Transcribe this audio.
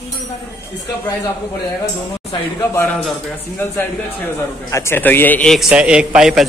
इसका प्राइस आपको पड़ जाएगा दोनों साइड का 12,000 रुपए का, सिंगल साइड का 6,000 रुपए। अच्छा, तो ये एक पाइप है।